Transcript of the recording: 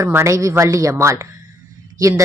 மனைவி வள்ளியம்மாள். இந்த